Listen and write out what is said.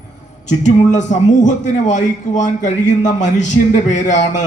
ചുറ്റുമുള്ള സമൂഹത്തിനെ വായിക്കുവാൻ കഴിയുന്ന മനുഷ്യന്റെ പേരാണ്.